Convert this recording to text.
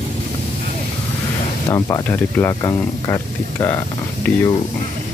Tampak dari belakang Kartika Audio.